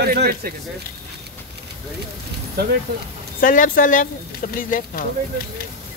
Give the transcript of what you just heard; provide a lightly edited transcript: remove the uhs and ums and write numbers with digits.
Sir left, sir left, sir please left. हाँ।